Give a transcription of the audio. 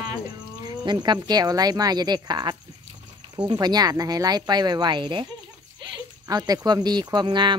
เงินคำแก้วไหลมาอย่าได้ขาด พุงพญาตินะให้ไหลไปไวๆเด้ เอาแต่ความดีความงาม